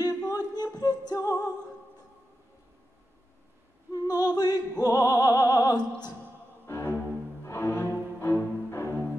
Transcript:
Сегодня придет Новый год.